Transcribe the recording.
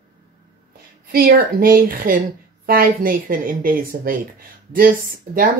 4, 9, 5, 9 in deze week. Dus dames.